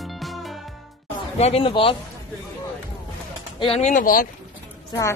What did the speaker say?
You wanna be in the vlog? Are you gonna be in the vlog? Say hi.